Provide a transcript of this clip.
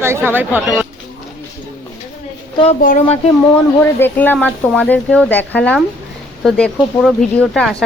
তাই সবাই ফটো। তো বড় মাকে মন ভরে দেখলাম আর তোমাদেরকেও দেখালাম। তো দেখো পুরো ভিডিওটা, আশা।